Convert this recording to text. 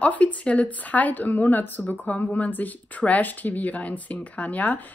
Offizielle Zeit im Monat zu bekommen, wo man sich Trash-TV reinziehen kann, ja.